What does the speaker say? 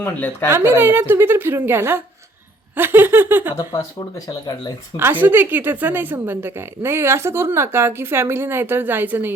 म्हणलेत काय करायला आम्ही नाही ना, तुम्ही तर फिरून घ्या ना. आता पासपोर्ट कशाला काढलाय तू? असू दे की, त्याचा नाही संबंध काय नाही. असं करू नका की फॅमिली नाही तर जायचं नाही.